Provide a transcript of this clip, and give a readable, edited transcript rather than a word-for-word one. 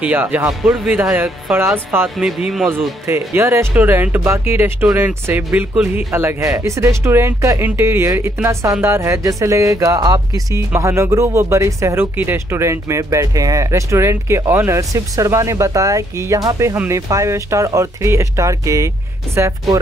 किया, जहां पूर्व विधायक फराज फातमी भी मौजूद थे। यह रेस्टोरेंट बाकी रेस्टोरेंट से बिल्कुल ही अलग है। इस रेस्टोरेंट का इंटीरियर इतना शानदार है जैसे लगेगा आप किसी महानगरों व बड़े शहरों की रेस्टोरेंट में बैठे हैं। रेस्टोरेंट के ऑनर शिव शर्मा ने बताया कि यहाँ पे हमने 5 स्टार और 3 स्टार के शेफ को।